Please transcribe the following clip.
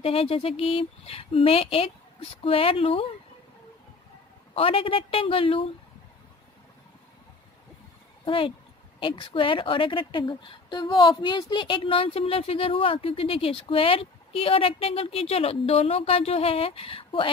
हैं, जैसे कि मैं एक स्क्वायर लूँ और एक रेक्टेंगल लूँ, राइट, एक स्क्वायर और एक रेक्टेंगल, तो वो ऑब्वियसली एक non similar figure हुआ, क्योंकि देखिए स्क्वायर की और रेक्टेंगल की, चलो दोनों का जो है वो।